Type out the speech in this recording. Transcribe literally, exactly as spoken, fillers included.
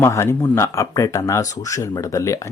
ಹನಿಮೂನ್ನ update ಅನ್ನ social ಮೀಡಿಯಾದಲ್ಲಿ.